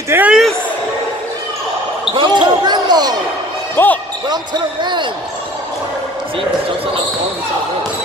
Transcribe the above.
Darius? But I'm to the rim though. Fuck! But I'm to the rim. See, his jump shot not strong, he's to the rim.